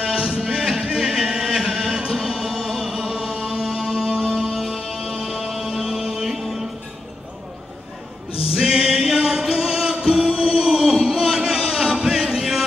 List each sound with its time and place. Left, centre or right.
0.0 s music: right
4.1 s music: right
4.6 s music: centre
8.5 s music: centre